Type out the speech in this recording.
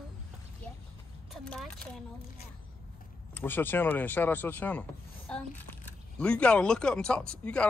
Yeah. To my channel, yeah. What's your channel then? Shout out your channel. You gotta look up and talk. You gotta.